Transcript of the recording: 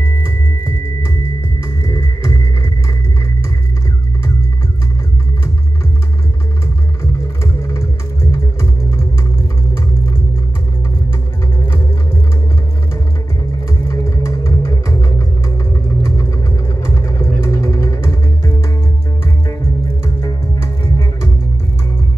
(no speech)